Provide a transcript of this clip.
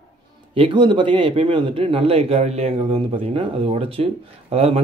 Egg வந்து பார்த்திங்கன்னா எப்பயுமே வந்துட்டு நல்ல எக்காக இல்லையாங்கிறது வந்து பார்த்திங்கன்னா அது உடச்சி, அதாவது.